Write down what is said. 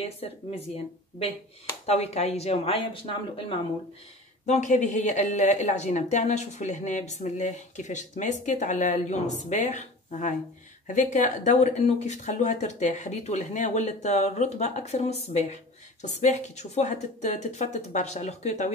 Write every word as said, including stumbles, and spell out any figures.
ياسر مزيان. باهي، تويكا يجاو معايا باش نعملوا المعمول. donc هذه هي العجينة بتاعنا. شوفوا لهنا بسم الله كيفاش تماسكت على اليوم الصباح. هاي هذاك دور انه كيف تخلوها ترتاح. ريتو لهنا ولات الرطبة أكثر من الصباح. في الصباح كي تشوفوها تتفتت برشا، alors que.